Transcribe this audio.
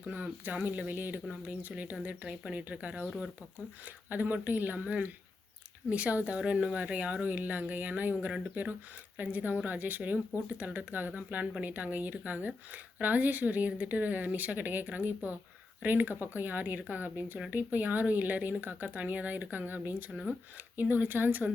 ஜாமீனில் வெளியே எடுக்கணும் அப்படின்னு சொல்லிட்டு வந்து ட்ரை பண்ணிகிட்ருக்காரு அவர் ஒரு பக்கம். அது மட்டும் இல்லாமல் நிஷாவை தவிர இன்னும் வேறு யாரும் இல்லைங்க. ஏன்னா இவங்க ரெண்டு பேரும் ரஞ்சிதாவும் ராஜேஸ்வரியும் போட்டு தள்ளுறதுக்காக தான் பிளான் பண்ணிட்டாங்க இருக்காங்க. ராஜேஸ்வரி இருந்துட்டு நிஷா கிட்ட கேட்குறாங்க, இப்போது ரேணுகா பக்கம் யார் இருக்காங்க அப்படின்னு சொல்லிட்டு. இப்போ யாரும் இல்லை, ரேணுகா அக்கா தனியாக தான் இருக்காங்க அப்படின்னு சொன்னதும் இந்த ஒரு சான்ஸ் வந்து.